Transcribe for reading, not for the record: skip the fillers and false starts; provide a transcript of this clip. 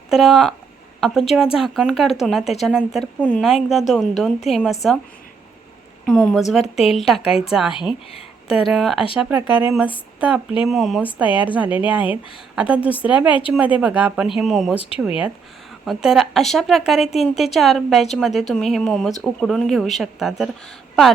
तर आपण जेव्हा झाकण काढतो ना, त्याच्यानंतर पुन्हा एकदा दोन दोन थेंब असं मोमोजवर तेल टाकायचं आहे. तर अशा प्रकारे मस्त आपले मोमोज तयार झालेले आहेत. आता दुसऱ्या बॅचमध्ये बघा आपण हे मोमोज ठेवूयात. तर अशा प्रकारे 3 ते 4 बॅचमध्ये तुम्ही हे मोमोज उकडून घेऊ शकता. तर.